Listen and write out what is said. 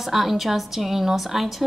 Are interested in those items.